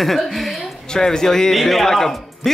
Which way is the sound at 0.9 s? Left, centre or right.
Centre.